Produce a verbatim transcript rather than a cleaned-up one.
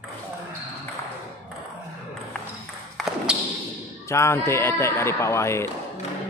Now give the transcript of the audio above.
Cantik attack dari Pak Wahid.